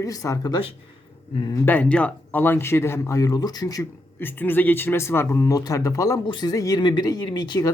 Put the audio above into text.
Gelirse arkadaş bence alan kişiye de hem hayırlı olur. Çünkü üstünüze geçirmesi var bunun noterde falan. Bu size 21'e 22'ye kadar.